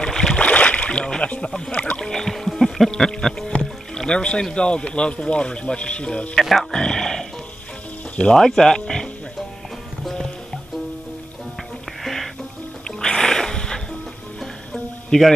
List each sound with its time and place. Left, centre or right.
0.0 s boat: centre
0.4 s boat: left
2.0 s music: centre
3.9 s speech: centre
6.4 s speech: centre
6.7 s speech: centre
10.0 s music: centre
12.0 s music: centre
12.8 s music: centre